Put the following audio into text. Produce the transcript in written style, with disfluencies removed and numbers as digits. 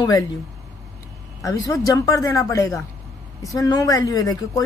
Value. अब इसमें jumper देना पड़ेगा, इसमें नो वैल्यू है, देखिए कोई।